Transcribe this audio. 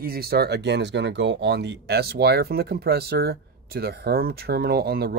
Easy Start again is going to go on the S wire from the compressor to the HERM terminal on the